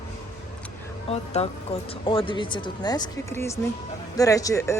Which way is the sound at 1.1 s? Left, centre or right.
Centre.